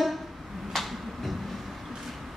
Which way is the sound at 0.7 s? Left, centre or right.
Centre.